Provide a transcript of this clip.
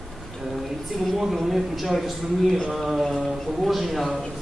І ці вимоги, вони включають основні положення.